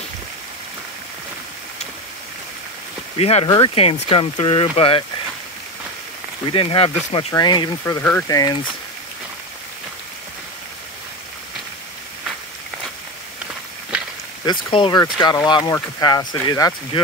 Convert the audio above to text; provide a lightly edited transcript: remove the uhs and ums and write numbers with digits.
We had hurricanes come through, but we didn't have this much rain even for the hurricanes. This culvert's got a lot more capacity. That's good.